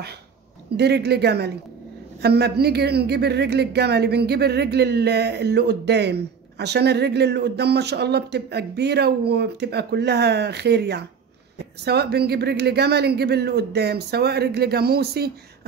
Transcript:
دي رجل جملي. اما بنيجي نجيب الرجل الجملي بنجيب الرجل اللي قدام، عشان الرجل اللي قدام ما شاء الله بتبقى كبيرة وبتبقى كلها خير يعني. سواء بنجيب رجل جمل نجيب اللي قدام، سواء رجل جاموسي.